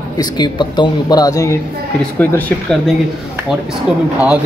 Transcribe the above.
इसके पत्तों के ऊपर आ जाएंगे, फिर इसको इधर शिफ्ट कर देंगे और इसको भी उठा के।